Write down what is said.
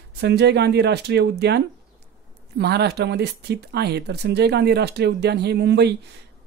संजय गांधी राष्ट्रीय उद्यान महाराष्ट्रामध्ये स्थित आहे. तर संजय गांधी राष्ट्रीय उद्यान हे मुंबई.